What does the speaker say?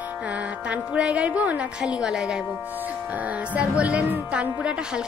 তানপুরায় গাইবো না খালি গলায় গাইবো? স্যার বললেন তানপুরাটা হালকা।